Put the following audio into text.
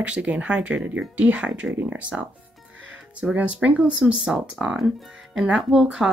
Actually getting hydrated, you're dehydrating yourself. So we're going to sprinkle some salt on, and that will cause